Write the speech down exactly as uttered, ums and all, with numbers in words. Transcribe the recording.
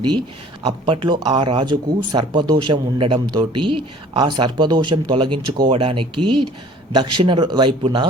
అప్పట్లో ఆ రాజుకు సర్పదోషం ఉండడంతో ఆ సర్పదోషం తొలగించుకోవడానికి దక్షిణ వైపున.